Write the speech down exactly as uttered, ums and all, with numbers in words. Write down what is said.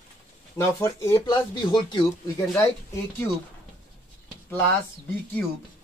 Now for a plus b whole cube, we can write a cube plus b cube.